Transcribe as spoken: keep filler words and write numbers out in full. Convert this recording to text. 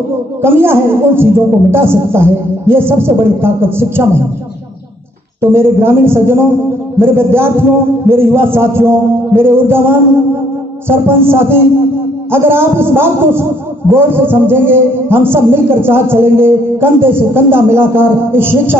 कमियां हैं उन चीजों को मिटा सकता है। ये सबसे बड़ी ताकत शिक्षा में है। तो मेरे ग्रामीण सज्जनों, मेरे विद्यार्थियों, मेरे युवा साथियों, मेरे ऊर्जावान सरपंच साथी, अगर आप इस बात को गौर से समझेंगे, हम सब मिलकर साथ चलेंगे, कंधे से कंधा मिलाकर इस शिक्षा।